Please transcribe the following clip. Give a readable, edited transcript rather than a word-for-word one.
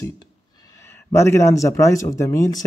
بعد كده عندي the price of the meal.